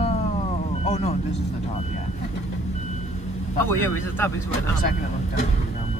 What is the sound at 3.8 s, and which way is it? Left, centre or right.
Speech, centre.